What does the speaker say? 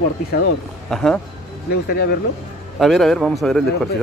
Descuartizador. Ajá. ¿Le gustaría verlo? A ver, vamos a ver el descuartizador.